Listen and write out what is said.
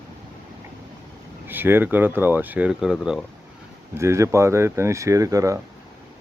Share करत राहा, share करत राहा. जे जे पाहत आहे त्यांनी शेअर करा.